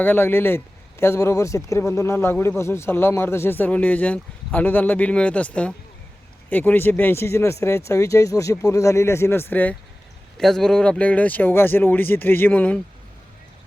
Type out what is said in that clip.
बागा लागलेल्या आहेत. त्याचबरोबर शेतकरी बंधूंना लागवडीपासून सल्ला, मार्गदर्शन, सर्व नियोजन, अनुदानाला बिल मिळत असतं. 1982ची नर्सरी आहे. 44 वर्षे पूर्ण झालेली अशी नर्सरी आहे. त्याचबरोबर आपल्याकडे शेवगा असेल, ओडिसी 3G म्हणून.